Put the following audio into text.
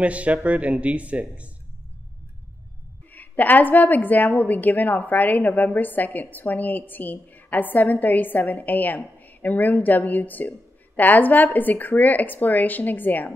Miss Shepherd in D6. The ASVAB exam will be given on Friday, November 2nd, 2018 at 7:37 a.m. in room W2. The ASVAB is a career exploration exam.